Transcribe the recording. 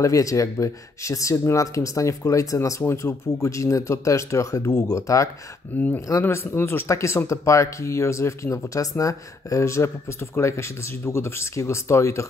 Ale wiecie, jakby się z siedmiolatkiem stanie w kolejce na słońcu pół godziny, to też trochę długo, tak? Natomiast, no cóż, takie są te parki rozrywki nowoczesne, że po prostu w kolejkach się dosyć długo do wszystkiego stoi, to.